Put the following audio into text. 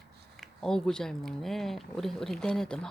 어우구 잘 먹네. 우리 내내도.